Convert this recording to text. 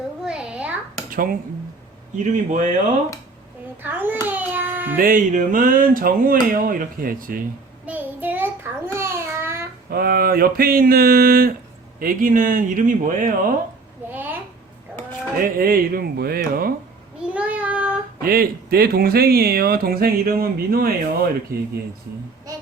누구예요? 이름이 뭐예요? 덩우예요. 내 이름은 정우예요. 이렇게 해야지. 내 이름은 덩우예요. 아, 옆에 있는 애기는 이름이 뭐예요? 네. 애 이름 뭐예요? 민호요. 얘, 내 동생이에요. 동생 이름은 민호예요. 이렇게 얘기해야지. 내